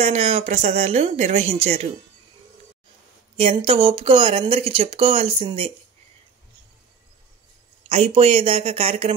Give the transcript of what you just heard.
ప్రసాదాలు నిర్వహించారు. ఎంత ఓపిక వారందరికీ చెప్పుకోవాల్సిందే. అయిపోయేదాకా కార్యక్రమం.